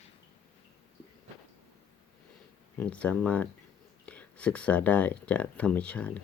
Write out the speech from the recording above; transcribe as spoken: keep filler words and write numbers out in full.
สามารถ ศึกษาได้จากธรรมชาติ